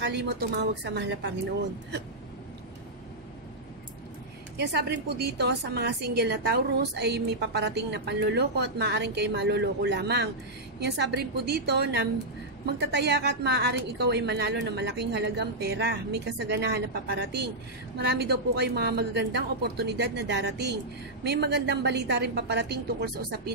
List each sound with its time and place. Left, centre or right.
0.0 s a woman's voice: right
4.6 s a woman's voice: right